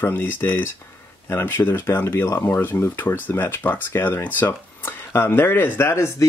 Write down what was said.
From these days, and I'm sure there's bound to be a lot more as we move towards the Matchbox Gathering. So there it is. That is the